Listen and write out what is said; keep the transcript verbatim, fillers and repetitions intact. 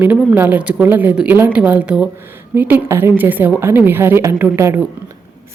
Minimum knowledge కూడా లేదు, ఇలాంటి వాళ్ళతో మీటింగ్ అరేంజ్ చేసావు అని విహారీ అంటుంటాడు.